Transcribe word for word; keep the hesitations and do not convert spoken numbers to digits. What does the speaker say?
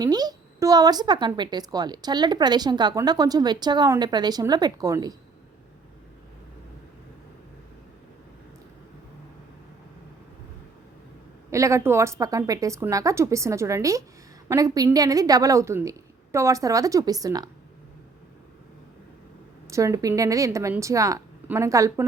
దీన్ని two hours పక్కన పెట్టేసుకోవాలి. చల్లటి ప్రదేశం కాకుండా కొంచెం వెచ్చగా ఉండే ప్రదేశంలో పెట్టుకోండి. ఇలాగ టూ అవర్స్ పక్కన పెట్టేసుకున్నాక చూపిస్తున్నా చూడండి, మనకి పిండి అనేది డబల్ అవుతుంది. టూ అవర్స్ తర్వాత చూపిస్తున్నా చూడండి, పిండి అనేది ఎంత మంచిగా మనం కలుపుకున్న.